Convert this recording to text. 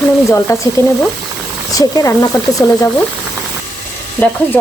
আমি জলটা ছেঁকে নেব, ছেঁকে রান্না করতে চলে যাব। দেখো।